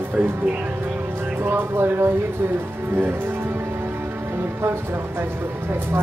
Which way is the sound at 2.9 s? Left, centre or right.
Right.